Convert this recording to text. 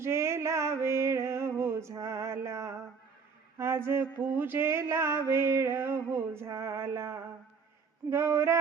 पूजेला वेळ हो झाला, आज पूजेला वेळ हो झाला. गौरा.